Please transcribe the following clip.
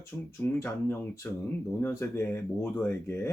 중장년층 노년세대 모두에게.